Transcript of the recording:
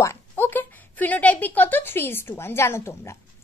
1। ওকে, phenotypic কত? 3:1, জানো তোমরা।